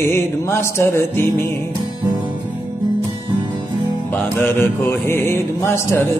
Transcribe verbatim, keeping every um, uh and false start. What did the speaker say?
Head master तिमी, बाँदरको head master.